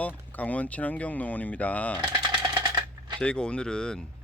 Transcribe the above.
강원 친환경 농원입니다. 저희가 오늘은